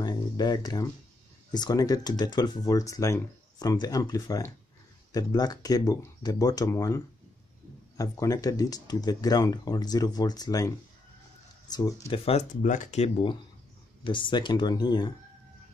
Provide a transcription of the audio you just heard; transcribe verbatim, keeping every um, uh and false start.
My diagram is connected to the twelve volts line from the amplifier. The black cable, the bottom one, I've connected it to the ground or zero volts line. So the first black cable, the second one here,